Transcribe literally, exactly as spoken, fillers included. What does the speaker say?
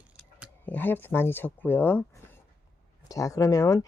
하엽도 많이 졌고요. 자, 그러면.